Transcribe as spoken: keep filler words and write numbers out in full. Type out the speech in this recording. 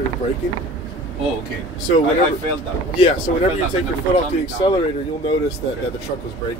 Braking. Oh, okay. I, So whenever, I felt that. I felt Yeah, so whenever you take your that when we were foot off the coming down. accelerator, you'll notice that, Okay. that the truck was braking.